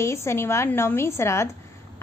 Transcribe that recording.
शनिवार नवमी श्राद्ध।